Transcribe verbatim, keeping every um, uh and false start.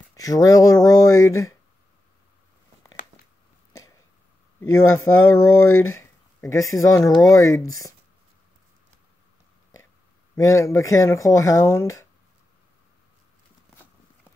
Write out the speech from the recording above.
Drillroid. U F O-roid. I guess he's on roids. Man- Mechanical Hound.